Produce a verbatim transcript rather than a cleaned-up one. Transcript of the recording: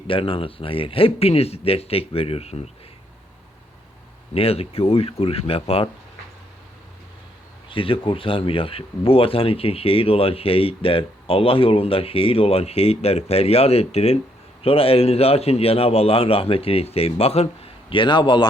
Şehitlerin anısına yer. Hepiniz destek veriyorsunuz. Ne yazık ki o üç kuruş menfaat sizi kurtarmayacak. Bu vatan için şehit olan şehitler, Allah yolunda şehit olan şehitler feryat ettirin. Sonra elinizi açın, Cenab-ı Allah'ın rahmetini isteyin. Bakın Cenab-ı Allah.